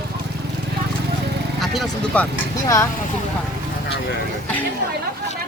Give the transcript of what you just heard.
อ่ะพี่ลองชิมดูก่อน พี่คะลองชิมดูก่อน เอาเลยเลย